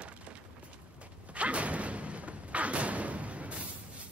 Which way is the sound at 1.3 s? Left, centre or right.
Right.